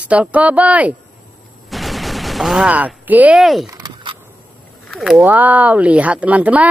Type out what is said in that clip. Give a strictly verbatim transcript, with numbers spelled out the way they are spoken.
Monster Cowboy. Oke. Wow, lihat teman-teman.